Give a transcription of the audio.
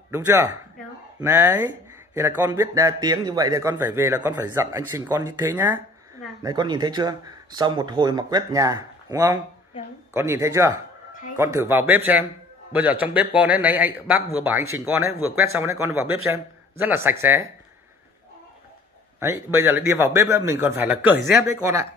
Đúng chưa? Đúng. Đấy, thì là con biết tiếng như vậy thì con phải về là con phải dặn anh Sình con như thế nhá. Vâng. Đấy, con nhìn thấy chưa? Sau một hồi mà quét nhà, đúng không? Đúng. Con nhìn thấy chưa? Thấy. Con thử vào bếp xem. Bây giờ trong bếp con ấy, đấy anh, bác vừa bảo anh Sình con ấy, vừa quét xong đấy, con vào bếp xem, rất là sạch sẽ. Đấy, bây giờ lại đi vào bếp ấy, mình còn phải là cởi dép đấy con ạ.